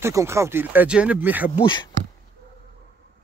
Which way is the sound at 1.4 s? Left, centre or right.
Left.